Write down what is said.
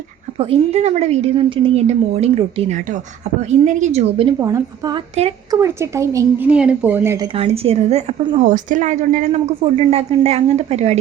അപ്പോൾ ഇന്ന് നമ്മുടെ വീഡിയോ എന്ന് പറഞ്ഞിട്ടുണ്ടെങ്കിൽ എന്റെ മോർണിംഗ് റുട്ടീനാട്ടോ. അപ്പോൾ ഇന്നെനിക്ക് ജോബിന് പോകണം. അപ്പോൾ ആ തിരക്ക് പിടിച്ച ടൈം എങ്ങനെയാണ് പോകുന്നത് കേട്ടോ കാണിച്ചു തരുന്നത്. അപ്പം ഹോസ്റ്റലിലായതുകൊണ്ട് തന്നെ നമുക്ക് ഫുഡ് ഉണ്ടാക്കേണ്ട അങ്ങനത്തെ പരിപാടി.